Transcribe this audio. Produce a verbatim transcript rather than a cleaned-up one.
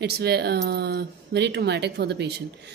It's ve- uh, very traumatic for the patient.